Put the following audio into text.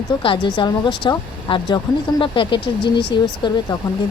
কাজু চালমগজটাও। আর যখনই তোমরা প্যাকেটের জিনিস ইউজ করবে তখন কিন্তু।